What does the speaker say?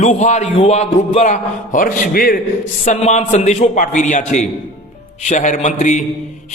લુહાર યુવા ગ્રુપ દ્વારા હર્ષભેર સન્માન સંદેશો પાઠવી રહ્યા છે. શહેર મંત્રી.